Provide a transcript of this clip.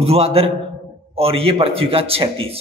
ऊर्ध्वाधर और ये पृथ्वी का क्षैतिज।